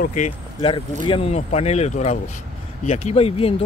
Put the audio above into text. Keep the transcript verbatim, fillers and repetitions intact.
Porque la recubrían unos paneles dorados. Y aquí vais viendo.